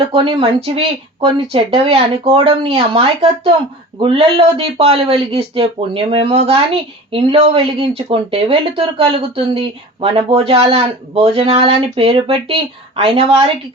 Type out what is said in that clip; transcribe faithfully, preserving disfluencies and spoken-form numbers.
కొన్ని మంచివి, కొన్ని చెడ్డవి అనుకోవడం నీ అమాయకత్వం. గుళ్ళల్లో దీపాలు వెలిగిస్తే పుణ్యమేమో గాని ఇంట్లో వెలిగించుకుంటే వెలుతురు కలుగుతుంది. వనభోజాల భోజనాలని పేరు పెట్టి అయిన వారికి.